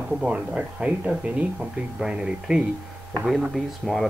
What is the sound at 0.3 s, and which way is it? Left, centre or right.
Speech, right.